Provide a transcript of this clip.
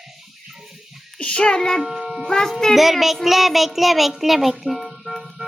Şöyle bastırıyorsunuz. Dur, bekle bekle bekle bekle.